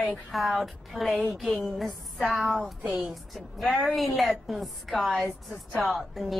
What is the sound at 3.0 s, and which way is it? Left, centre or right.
A woman's voice, centre.